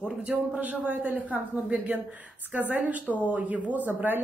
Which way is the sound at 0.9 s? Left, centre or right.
Right.